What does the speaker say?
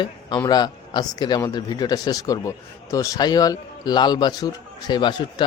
আমরা আজকের আমাদের ভিডিওটা শেষ করব। তো শাহিওয়াল লাল বাছুর, সেই বাছুরটা।